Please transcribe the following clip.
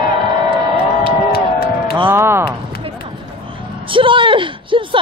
아. 7월 14.